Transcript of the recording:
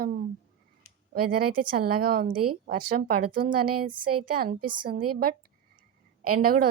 Weather అయితే చల్లగా ఉంది. వర్షం పడుతుందనేసి అయితే అనిపిస్తుంది. బట్ ఎండ కూడా.